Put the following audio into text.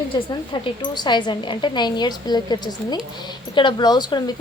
చేస్తున్నాం. 32 సైజ్ అండి, అంటే 9 ఇయర్స్ పిల్లలకి వచ్చేసింది. ఇక్కడ బ్లౌజ్ కూడా మీకు.